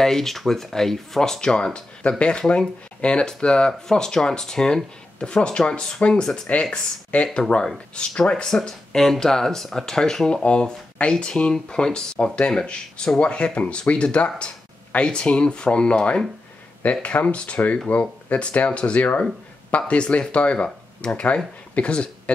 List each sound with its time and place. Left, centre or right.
0.0 s speech: centre